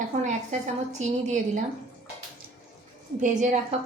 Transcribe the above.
এখন 1 চা চামচ চিনি দিয়ে দিলাম। ভেজে রাখা।